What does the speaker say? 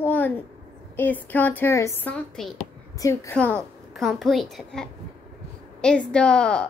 One is counter something to complete that is the.